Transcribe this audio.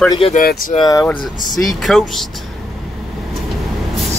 Pretty good. That's, what is it? Sea Coast.